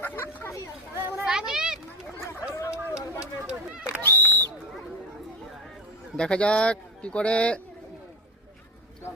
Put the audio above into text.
দেখা যাক কি করে।